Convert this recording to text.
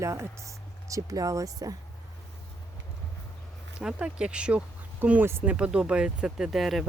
чіплялося. А так, якщо комусь не подобається те дерево,